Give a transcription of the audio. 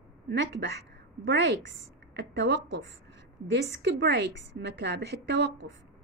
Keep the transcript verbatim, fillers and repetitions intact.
مكبح. Brakes التوقف. Disc brakes مكابح التوقف.